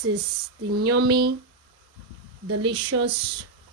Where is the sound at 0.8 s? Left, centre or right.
Right.